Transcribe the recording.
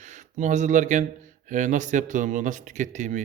Bunu hazırlarken nasıl yaptığımı, nasıl tükettiğimi,